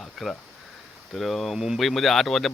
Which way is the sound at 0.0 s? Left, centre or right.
Centre.